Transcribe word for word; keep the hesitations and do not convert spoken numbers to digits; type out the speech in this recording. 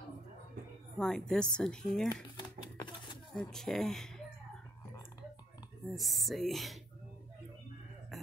Like this one here. Okay. Let's see.